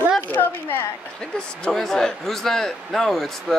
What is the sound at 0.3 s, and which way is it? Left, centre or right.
Speech, left.